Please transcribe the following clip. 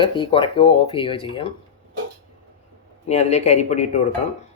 തീ കുറയ്ക്കുകയോ ഓഫ് ചെയ്യുകയോ ചെയ്യാം. ഇനി അതിലേക്ക് അരിപ്പൊടി ഇട്ട് കൊടുക്കാം.